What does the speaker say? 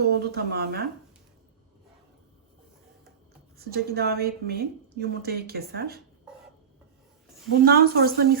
Soğudu tamamen. Sıcak ilave etmeyin. Yumurtayı keser. Bundan sonrasında.